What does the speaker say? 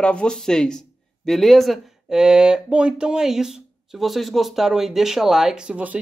Para vocês, beleza? Bom, então é isso. Se vocês gostaram aí, deixa like. Se vocês